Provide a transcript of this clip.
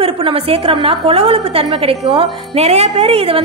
பருப்பு நம்ம சேர்க்குறோம்னா கொலகொலப்பு தன்மை கிடைக்கும். நிறைய பேர் இதை வந்து